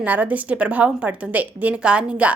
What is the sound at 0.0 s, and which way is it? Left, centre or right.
A woman's voice, right.